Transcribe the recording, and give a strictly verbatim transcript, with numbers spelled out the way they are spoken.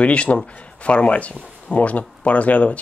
Увеличенном формате. Можно поразглядывать.